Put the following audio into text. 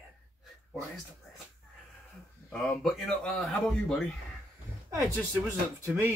Where is the lid? But you know, how about you, buddy? It was to me.